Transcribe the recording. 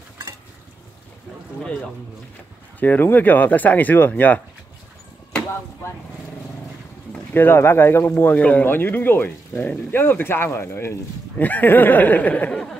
Chia đúng cái kiểu hợp tác xã ngày xưa nhờ. Kia rồi bác ấy có mua kia. Nói như đúng rồi. Đấy. Hợp tác xã mà nói.